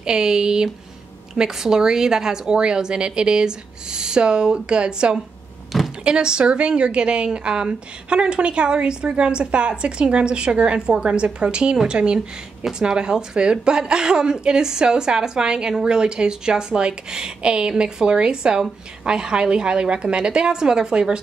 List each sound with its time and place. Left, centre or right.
0.0 s a woman's voice: centre
5.7 s door: centre
6.0 s a woman's voice: right